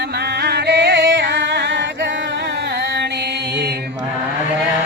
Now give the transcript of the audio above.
મારે આંગણે. મારા.